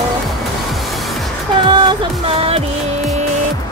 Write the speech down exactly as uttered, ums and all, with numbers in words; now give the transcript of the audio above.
다섯 마리.